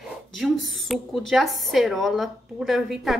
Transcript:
De um suco de acerola pura vitamina.